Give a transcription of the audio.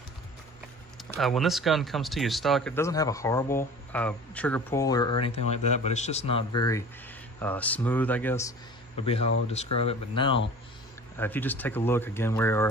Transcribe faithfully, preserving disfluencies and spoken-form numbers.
Uh, when this gun comes to you stock, it doesn't have a horrible uh, trigger pull or, or anything like that, but it's just not very uh, smooth, I guess, would be how I would describe it. But now, uh, if you just take a look again where you are.